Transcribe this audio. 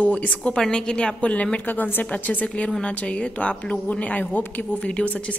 तो इसको पढ़ने के लिए आपको लिमिट का कंसेप्ट अच्छे से क्लियर होना चाहिए। तो आप लोगों ने I hope कि वो वीडियोस अच्छे से।